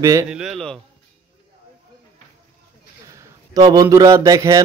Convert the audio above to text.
তো বন্ধুরা দেখেন।